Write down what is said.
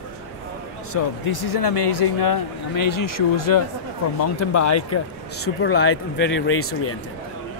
So this is an amazing, amazing shoes for mountain bike, super light and very race oriented.